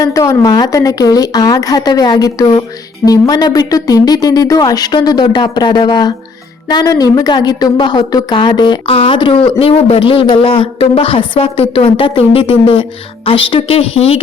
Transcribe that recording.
ಅಂತೂ ಅವನ ಮಾತನ್ನ ಕೇಳಿ ಆಘಾತವೇ ಆಗಿತ್ತು. ನಿಮ್ಮನ್ನ ಬಿಟ್ಟು ತಿಂಡಿ ತಿಂದಿದ್ದು ಅಷ್ಟೊಂದು ದೊಡ್ಡ ಅಪರಾಧವಾ? ನಾನು ನಿಮಗಾಗಿ ತುಂಬಾ ಹೊತ್ತು ಕಾದೆ, ಆದ್ರೂ ನೀವು ಬರ್ಲಿಲ್ವಲ್ಲ, ತುಂಬಾ ಹಸ್ವಾಗ್ತಿತ್ತು ಅಂತ ತಿಂಡಿ ತಿಂದೆ. ಅಷ್ಟಕ್ಕೆ ಹೀಗೆ.